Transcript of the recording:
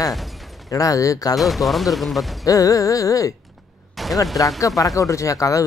என்னடா அது கதவு திறந்துருக்குன்னு பார்த்து, ஏங்க ட்ரக்கை பறக்க விட்டுருச்சுங்க கதவு.